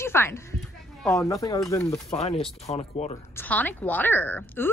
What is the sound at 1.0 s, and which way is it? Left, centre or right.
Speech, centre.